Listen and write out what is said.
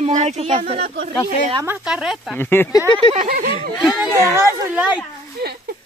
La tía no la corrige, le da más carreta. Tienen que dejar su like.